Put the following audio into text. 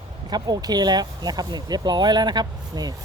ครับโอเคแล้วนะครับนี่เรียบร้อยแล้วนะครับนี่